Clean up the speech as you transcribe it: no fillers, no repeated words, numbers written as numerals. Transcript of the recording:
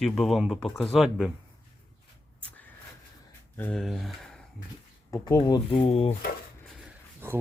Хотів би вам би показати би. По поводу.